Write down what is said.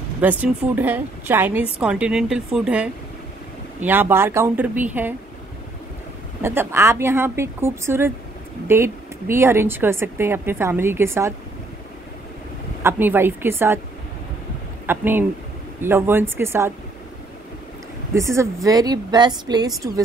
Western food है, Chinese continental food है, यहाँ बार काउंटर भी है। मतलब आप यहाँ पे खूबसूरत डेट भी अरेंज कर सकते हैं अपने फैमिली के साथ, अपनी वाइफ के साथ, अपने लव वंस के साथ। This is a very best place to visit.